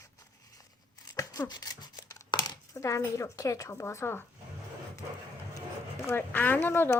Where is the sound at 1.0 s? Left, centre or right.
Left.